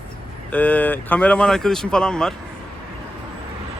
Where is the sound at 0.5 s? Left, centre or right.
Centre.